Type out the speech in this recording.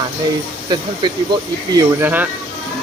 ารใน Central Festival Eatville นะฮะ